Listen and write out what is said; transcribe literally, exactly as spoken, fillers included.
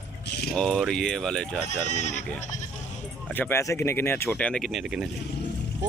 और ये वाले चार चार महीने के। अच्छा, पैसे कितने कितने? छोटे कितने कितने?